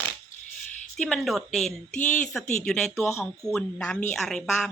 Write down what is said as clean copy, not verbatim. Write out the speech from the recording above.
ที่มันโดดเด่นที่สถิตอยู่ในตัวของคุณนะมีอะไรบ้าง